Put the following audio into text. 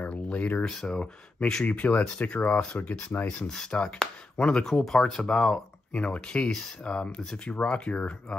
Later, so make sure you peel that sticker off so it gets nice and stuck. One of the cool parts about, you know, a case is if you rock your